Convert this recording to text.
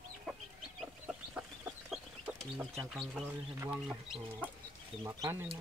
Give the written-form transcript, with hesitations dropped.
Ini cangkang telurnya saya buang nih. Oh, dimakanin.